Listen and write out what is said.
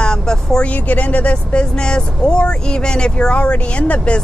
Before you get into this business, or even if you're already in the business.